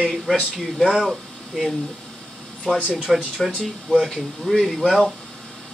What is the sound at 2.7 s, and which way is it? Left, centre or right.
Speech, centre.